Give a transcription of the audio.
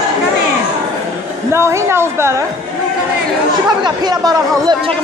Come here. No, he knows better. She probably got peanut butter on her lip. Check.